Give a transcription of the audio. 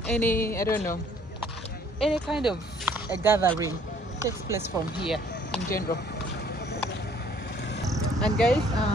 Any, I don't know, any kind of a gathering takes place from here in general. And guys,